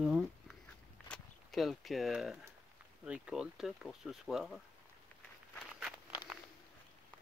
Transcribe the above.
Quelques récoltes pour ce soir.